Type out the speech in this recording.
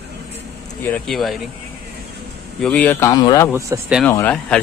ये रखी वायरिंग, जो भी ये काम हो रहा है बहुत सस्ते में हो रहा है। हर।